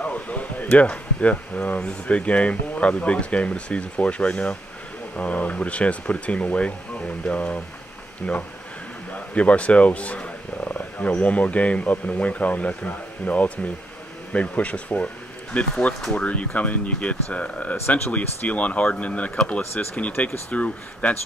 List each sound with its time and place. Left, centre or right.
0.0 s speech: left
16.0 s speech: centre
16.3 s speech: left
17.8 s speech: left
18.1 s speech: left
19.6 s speech: left
20.2 s speech: left